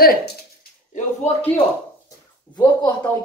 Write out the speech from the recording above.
Eu vou aqui, ó. Vou cortar um